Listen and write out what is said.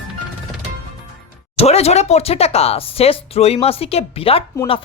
ঝরে ঝরে পড়ছে টাকা, শেষ ত্রৈমাসিকে বিরাট মুনাফা।